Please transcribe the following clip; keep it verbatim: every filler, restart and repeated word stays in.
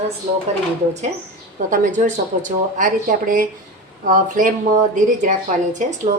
Slow કરી દીધો છે. તો તમે જોઈ શકો છો, આ રીતે આપણે ફ્લેમ ધીરી જ રાખવાની છે, સ્લો.